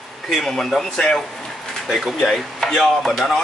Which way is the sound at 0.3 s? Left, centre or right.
Centre.